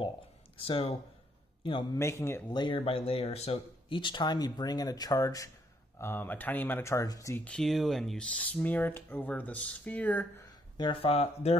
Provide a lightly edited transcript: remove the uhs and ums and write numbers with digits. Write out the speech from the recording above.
Wall. So, you know, making it layer by layer. So each time you bring in a charge, a tiny amount of charge dq, and you smear it over the sphere, therefore